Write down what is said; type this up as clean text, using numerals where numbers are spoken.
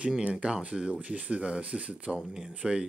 今年刚好是574的40周年，所以。